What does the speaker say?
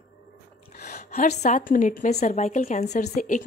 हर 7 minute में cervical cancer से एक